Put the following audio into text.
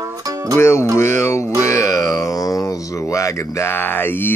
Will, so I can die.